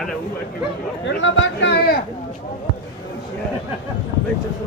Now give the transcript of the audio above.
કેટલા બાટલા હે?